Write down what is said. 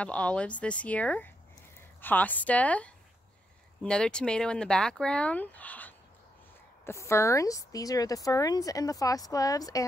Have olives this year. Hosta, another tomato in the background. The ferns, these are the ferns and the foxgloves.